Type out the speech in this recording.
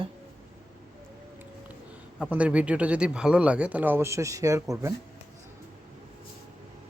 আপনাদের ভিডিওটা যদি ভালো লাগে তাহলে অবশ্যই শেয়ার করবেন।